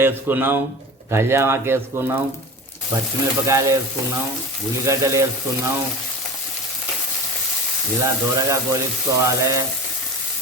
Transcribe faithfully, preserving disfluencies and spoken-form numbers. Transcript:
వేసుకున్నాం, కళ్యామాకు వేసుకున్నాం, పచ్చిమిరపకాయలు వేసుకున్నాం, ఉల్లిగడ్డలు వేసుకున్నాం. ఇలా దూరగా గోలించుకోవాలి.